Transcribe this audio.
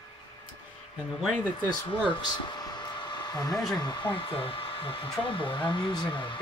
And the way that this works, by measuring the point, the control board, I'm using a